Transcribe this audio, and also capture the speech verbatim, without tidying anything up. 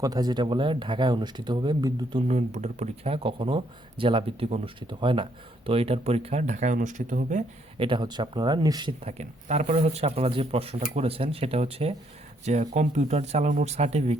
কথা যেটা বলে ঢাকায় অনুষ্ঠিত হবে। বিদ্যুৎ উন্নয়ন বোর্ডের পরীক্ষা কখনো জেলাভিত্তিক অনুষ্ঠিত হয় না, তো এটার পরীক্ষা ঢাকায় অনুষ্ঠিত হবে, এটা হচ্ছে আপনারা নিশ্চিত থাকেন। তারপরে হচ্ছে আপনারা যে প্রশ্নটা করেছেন সেটা হচ্ছে যে কম্পিউটার চালানোর সার্টিফিকেট।